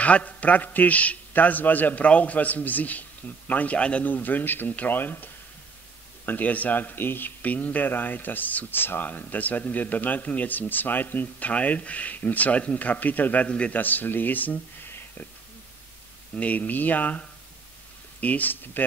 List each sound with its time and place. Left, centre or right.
0.0 s speech: centre
16.3 s speech: left